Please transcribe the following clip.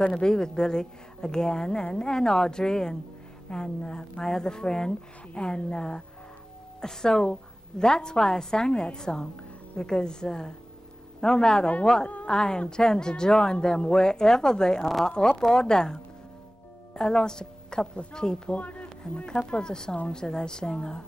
Going to be with Billy again, and Audrey and my other friend, and so that's why I sang that song, because no matter what, I intend to join them wherever they are, up or down. I lost a couple of people, and a couple of the songs that I sing are